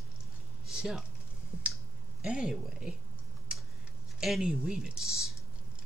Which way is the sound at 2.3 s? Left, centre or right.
Centre.